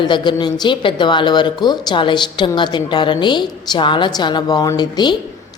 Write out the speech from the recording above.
దగ్గర నుంచి పెద్దవాళ్ళ వరకు చాలా ఇష్టంగా తింటారని, చాలా చాలా బాగుండిద్ది.